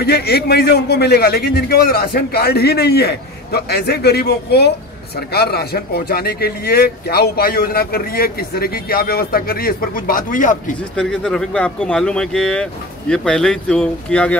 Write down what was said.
ये 1 मई से उनको मिलेगा, लेकिन जिनके पास राशन कार्ड ही नहीं है तो ऐसे गरीबों को सरकार राशन पहुंचाने के लिए क्या उपाय योजना कर रही है, किस तरह की क्या व्यवस्था कर रही है, इस पर कुछ बात हुई है आपकी? जिस तरीके से रफीक भाई आपको मालूम है कि ये पहले ही जो किया गया।